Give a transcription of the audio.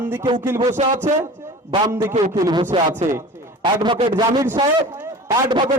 দিকে উকিল বসে আছে, বাম দিকে উকিল বসে আছে। অ্যাডভোকেট জামির সাহেব, অ্যাডভোকেট।